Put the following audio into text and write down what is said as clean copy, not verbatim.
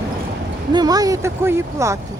Немає такої плати.